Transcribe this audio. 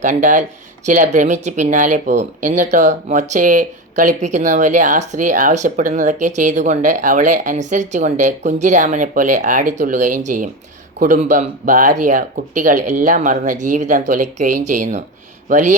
കണ്ടാൽ ചിലർ ഭ്രമിച്ച് പിന്നാലെ പോകും. എന്നിട്ടോ മൊച്ചയെ കളിപ്പിക്കുന്ന പോലെ ആ സ്ത്രീ ആവശ്യപ്പെടുന്നതൊക്കെ ചെയ്തുകൊണ്ട് അവളെ അനുസരിച്ചുകൊണ്ട് കുഞ്ചിരാമനെ പോലെ ആടിത്തുള്ളുകയും ചെയ്യും. കുടുംബം, ഭാര്യ, കുട്ടികൾ എല്ലാം മറന്ന് ജീവിതം തുലയ്ക്കുകയും ചെയ്യുന്നു. വലിയ.